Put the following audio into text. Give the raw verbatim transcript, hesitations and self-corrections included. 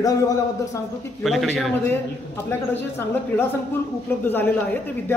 क्रीडा विभागाबद्दल सांगतो की क्रीडा विषयामध्ये आपल्याकडे जे चांगलं क्रीडा संकुल उपलब्ध झालेलं आहे ते विद्या.